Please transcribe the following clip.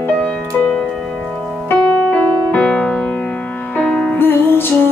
늦은.